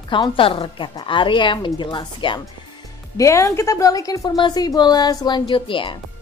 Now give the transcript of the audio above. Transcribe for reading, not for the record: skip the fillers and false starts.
Counter, kata Arya menjelaskan. Dan kita beralih ke informasi bola selanjutnya.